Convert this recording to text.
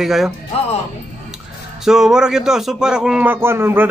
Kayo. Oo. So, mura gyud to, so para kung makuan ron, brad.